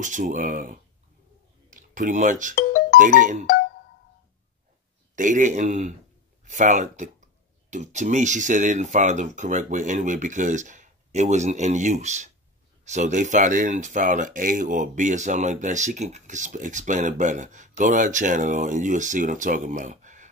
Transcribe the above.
To pretty much they didn't file it. To me, she said they didn't file it the correct way anyway because it wasn't in use. So they didn't file an A or a B or something like that. She can explain it better. Go to her channel and you'll see what I'm talking about.